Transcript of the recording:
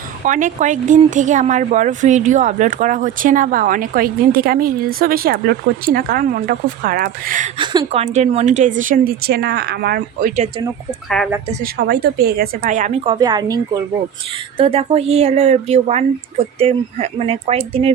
অনেক কয়েকদিন থেকে আমার বড় ভিডিও আপলোড করা হচ্ছে না, বা অনেক কয়েকদিন থেকে আমি রিলসও বেশি আপলোড করছি না, কারণ মনটা খুব খারাপ। কন্টেন্ট মনিটাইজেশন দিচ্ছে না আমার, ওইটার জন্য খুব খারাপ লাগতেছে। সবাই তো পেয়ে গেছে ভাই, আমি কবে আর্নিং করব? তো দেখো, hello everyone, প্রত্যেক মানে কয়েকদিনের।